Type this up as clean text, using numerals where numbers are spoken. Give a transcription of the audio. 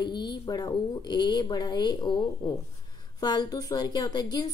ई, बड़ा उ, ए, बड़ा ए, ओ, ओ। फालतू स्वर क्या होता है? जिन